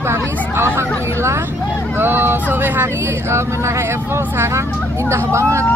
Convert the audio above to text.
Paris, alhamdulillah sore hari Menara Eiffel sekarang indah banget.